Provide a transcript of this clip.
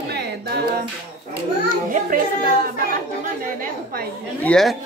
É, da represa da barragem de Mané, né, do pai? E é?